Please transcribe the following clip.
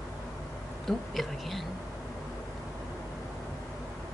Ooh, if I can.